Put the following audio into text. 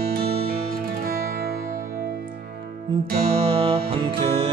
Danke.